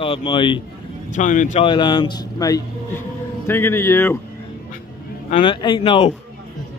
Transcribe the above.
Of my time in Thailand, mate, thinking of you, and it ain't no.